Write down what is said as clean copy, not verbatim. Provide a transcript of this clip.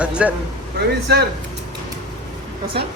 Pravin sir, कसं?